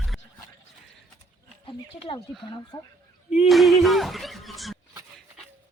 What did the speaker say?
તમે કેટલા સુધી ભણાવશો?